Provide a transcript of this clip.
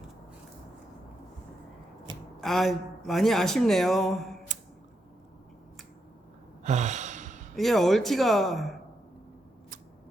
아, 많이 아쉽네요. 이게 얼티가.